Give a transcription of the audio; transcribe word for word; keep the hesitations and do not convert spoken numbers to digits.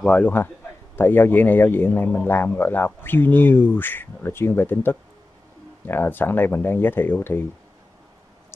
Vời luôn ha. Tại giao diện này, giao diện này mình làm gọi là Q News, là chuyên về tin tức. À, sẵn đây mình đang giới thiệu thì.